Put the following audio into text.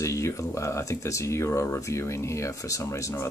I think there's a Euro review in here for some reason or other.